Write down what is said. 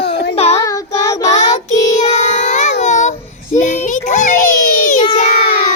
Buck બકિયાવો નહીં ખાઈ.